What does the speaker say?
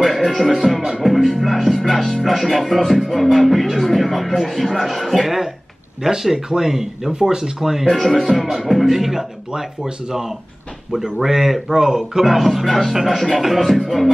Wet head tryna sound like holy. Splash, splash, splash on my forces. Work by we just me and my posse. Splash. Yeah, that shit clean. Them forces clean. Then he got the black forces on with the red, bro. Come on. Splash, splash on my forces. Work.